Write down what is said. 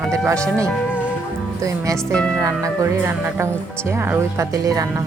আমাদের বাসা নেই। তো এই মেসের রান্না করে রান্নাটা হচ্ছে, আর ওই পাতিলে রান্না।